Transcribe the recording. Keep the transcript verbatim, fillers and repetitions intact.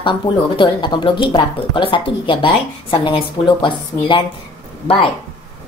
Lapan puluh, betul? lapan puluh gig berapa? Kalau satu gigabyte sama dengan sepuluh kuasa sembilan byte.